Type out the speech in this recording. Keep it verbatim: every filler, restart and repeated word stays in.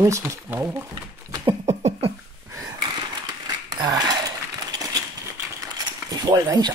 Größeres brauche. Ich wollte eigentlich